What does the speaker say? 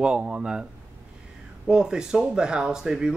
Well, on that. Well, if they sold the house, they'd be